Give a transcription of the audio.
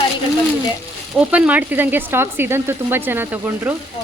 ಬಂದಿದೆ. Open ಮಾಡ್ತಿದ್ದಂಗೆ stocks ಇದಂತೂ ತುಂಬ ಜನ ತಗೊಂಡ್ರು.